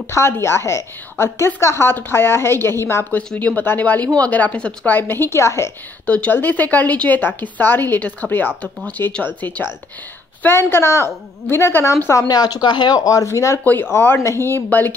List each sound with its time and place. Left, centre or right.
0.1 s a woman's voice: left
3.3 s a woman's voice: left
4.9 s a woman's voice: left
6.0 s a woman's voice: left
12.1 s speech: left
13.9 s a woman's voice: left